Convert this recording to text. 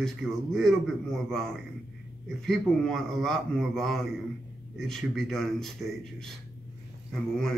Just give a little bit more volume. If people want a lot more volume, it should be done in stages. Number one.